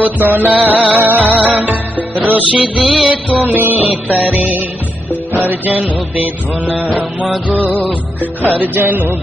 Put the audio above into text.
পুতনা, রশি দিয়ে তুমি তারে আর যেন বেদনা মাগো, আর যেন।